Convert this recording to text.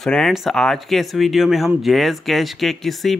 friends, आज के इस वीडियो में हम जैज़ कैश के किसी